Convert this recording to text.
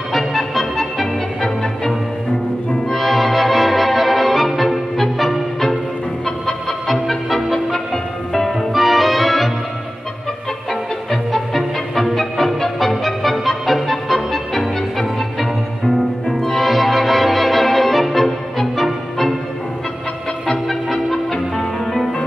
(no speech)